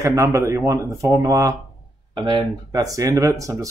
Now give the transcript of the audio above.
A number that you want in the formula, and then that's the end of it. So I'm just